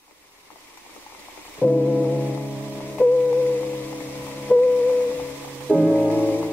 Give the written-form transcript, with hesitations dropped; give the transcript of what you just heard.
(no speech)